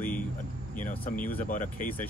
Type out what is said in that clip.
You know, some news about a case that